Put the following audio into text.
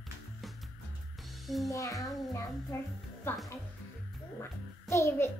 Now number 5, my favorite.